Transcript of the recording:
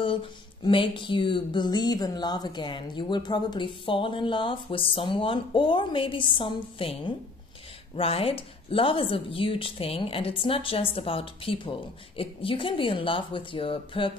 Make you believe in love again. You will probably fall in love with someone or maybe something, right? Love is a huge thing, and it's not just about people. You can be in love with your purpose.